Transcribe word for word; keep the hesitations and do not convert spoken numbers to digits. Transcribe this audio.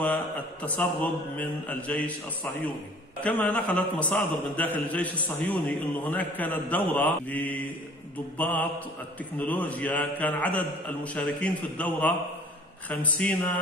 التسرب من الجيش الصهيوني. كما نقلت مصادر من داخل الجيش الصهيوني أن هناك كانت دورة لضباط التكنولوجيا، كان عدد المشاركين في الدورة خمسين.